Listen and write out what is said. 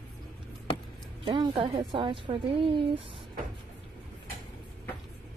They don't got his size for these.